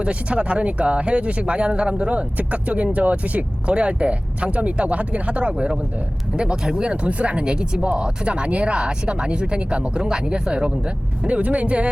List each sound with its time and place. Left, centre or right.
0.0 s speech: right